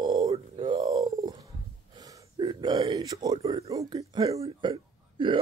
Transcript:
Oh no. Nice. Okay, yeah.